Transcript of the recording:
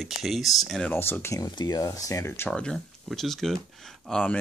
Case, and it also came with the standard charger, which is good.